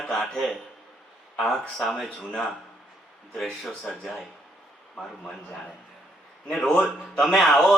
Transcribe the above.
કાંઠે આંખ સામે જૂના દ્રશ્યો સર્જાય, મારું મન જાણે. ને રોજ તમે આવો.